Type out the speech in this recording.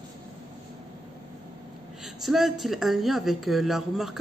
Cela a-t-il un lien avec la remarquable